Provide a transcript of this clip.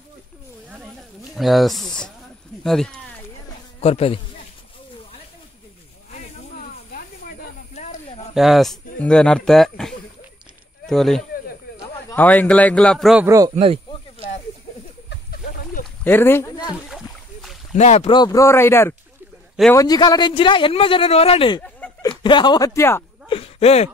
S ನದಿ ಕೊರ್ಪದಿ. S ಇಂದು ನರ್ತೆ ತೋಲಿ ಅವ ಎಂಗ್ಲ ಎಂಗ್ಲ pro pro ನದಿ ಏರ್ದಿ ನೇ pro pro rider. ಏ ಒಂಜಿ ಕಾಲ ಟೆಂಚಿನ ಎನ್ಮ ಜನ ಹೊರಾಣಿ. ಏ ಅವತ್ಯ ಏ.